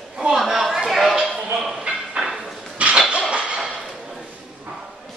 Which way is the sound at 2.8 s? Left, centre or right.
Right.